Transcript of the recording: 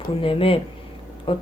보내매.